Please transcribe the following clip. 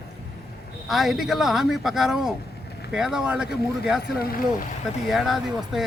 ఆ ఎన్నికల్లో హామీ ప్రకారం పేదవాళ్ళకి 3 గ్యాస్ సిలిండర్లు ప్రతి ఏడాది వస్తాయి.